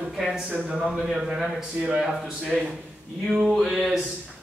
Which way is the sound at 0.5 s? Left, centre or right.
Right.